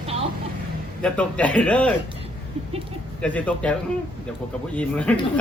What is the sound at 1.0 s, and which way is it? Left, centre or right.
Speech, centre.